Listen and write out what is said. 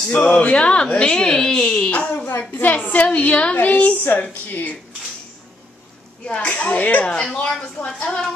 So Yummy. Oh my God. Is that so yummy? That is so cute. Yeah. Yeah. And Lauren was going, oh, I don't